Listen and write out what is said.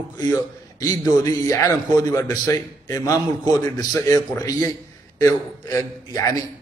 Iyo ciidoodii iyo calankoodiiba dhisay, ee maamulkoodii dhisay, ee qurxiyey, ee yani.